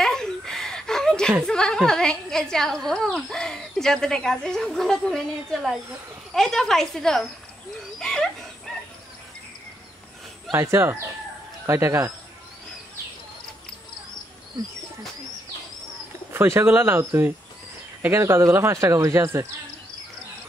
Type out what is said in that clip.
আমি ডাচ বাংলা ব্যাংকে যাবো, যত টাকা আছে সবগুলো তুলে নিয়ে চলে আসবো। এই তো পাইছি তো। পাইছ? কয় টাকা? পয়সাগুলো নাও তুমি। এখানে কতগুলো 5 টাকা পয়সা আছে।